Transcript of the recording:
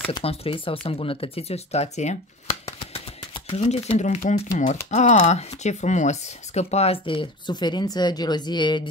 Să construiți sau să îmbunătățiți o situație și ajungeți într-un punct mort. Ah, ce frumos! Scăpați de suferință, gelozie,